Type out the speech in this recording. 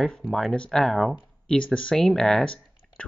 minus L is the same as